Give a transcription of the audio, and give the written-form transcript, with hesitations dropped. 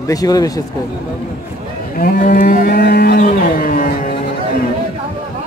বেশি করে বেশি আজকে।